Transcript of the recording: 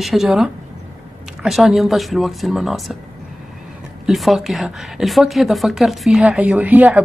الشجرة عشان ينضج في الوقت المناسب. الفاكهة إذا فكرت فيها هي.